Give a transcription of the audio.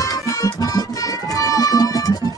(no speech)